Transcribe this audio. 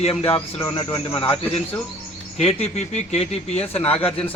ఎండి ఆఫీసులో ఉన్నటువంటి మన artisans, KTPP, KTPS, Nagarjuna.